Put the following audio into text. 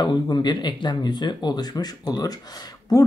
Uygun bir eklem yüzü oluşmuş olur.